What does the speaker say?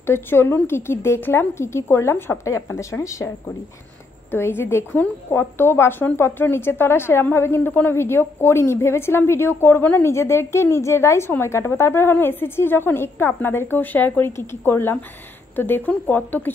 তো চলুন কি কি দেখলাম, কি কি করলাম সবটাই আপনাদের সঙ্গে শেয়ার করি। তো এই যে দেখুন কত বাসনপত্র নিচে তলা, সেরমভাবে কিন্তু কোনো ভিডিও করিনি, ভেবেছিলাম ভিডিও করব না, নিজেদেরকে নিজেরাই সময় কাটাবো। তারপরে ভাবলাম এসেছি যখন একটু আপনাদেরকেও শেয়ার করি কি কি করলাম। তো দেখুন কত কিছু।